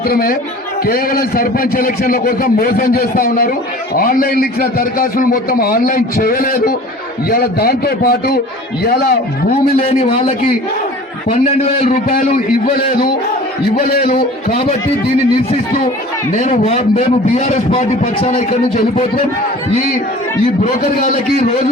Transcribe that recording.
మాత్రమే కేవలం సర్పంచ్ ఎలక్షన్ల కోసం మోసం చేస్తా ఉన్నారు. ఆన్లైన్ ఇచ్చిన దరఖాస్తులు మొత్తం ఆన్లైన్ చేయలేదు. ఇలా దాంతో పాటు ఇలా భూమి లేని వాళ్ళకి 12,000 రూపాయలు ఇవ్వలేదు. కాబట్టి దీన్ని నిరసిస్తూ మేము బీఆర్ఎస్ పార్టీ పక్షాన ఇక్కడ నుంచి వెళ్ళిపోతున్నాం. ఈ బ్రోకర్ వాళ్ళకి రోజు.